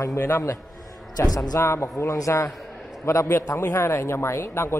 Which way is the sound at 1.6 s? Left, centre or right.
Left.